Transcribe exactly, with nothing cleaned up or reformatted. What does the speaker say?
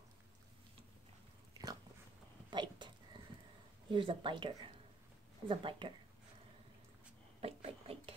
Bite. Here's a biter. Here's a biter. Bite, bite, bite.